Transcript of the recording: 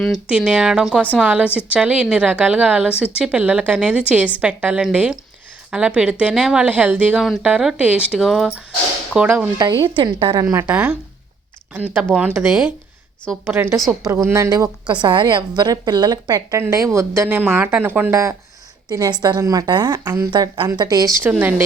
తినడం కోసం ఆలోచించాలి, ఇన్ని రకాలుగా ఆలోచించి పిల్లలకి అనేది చేసి పెట్టాలండి. అలా పెడితేనే వాళ్ళు హెల్తీగా ఉంటారు, టేస్ట్గా కూడా ఉంటాయి, తింటారనమాట. అంత బాగుంటుంది. సూపర్ అంటే సూపర్గా ఉందండి. ఒక్కసారి ఎవరి పిల్లలకి పెట్టండి, వద్దనే మాట అనకుండా తినేస్తారనమాట. అంత అంత టేస్ట్ ఉందండి.